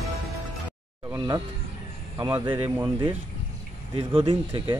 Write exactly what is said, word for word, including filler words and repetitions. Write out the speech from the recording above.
জগন্নাথ, আমাদের এই মন্দির দীর্ঘদিন থেকে।